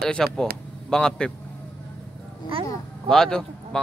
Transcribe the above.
Siapo? Bang Apip. Ba tu, Bang.